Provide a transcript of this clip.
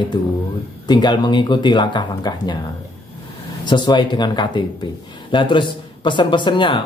Itu tinggal mengikuti langkah-langkahnya sesuai dengan KTP. Nah, terus pesan-pesannya.